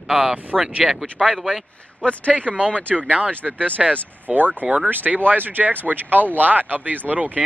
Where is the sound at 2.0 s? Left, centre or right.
Left.